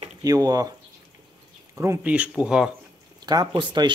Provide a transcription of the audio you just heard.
Jó a krumpli is puha, káposzta is.